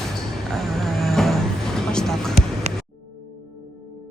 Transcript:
Ось так.